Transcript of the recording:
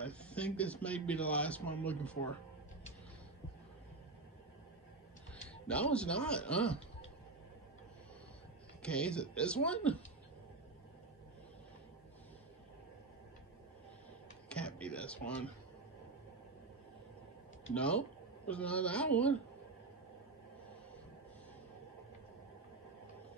I think this might be the last one I'm looking for. No, it's not, huh? Okay, is it this one? Can't be this one. No, it's not that one.